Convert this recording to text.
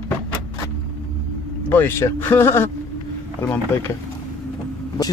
Boję się. Ale mam bekę.